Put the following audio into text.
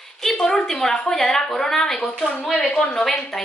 Y por último, la joya de la corona me costó 9,99.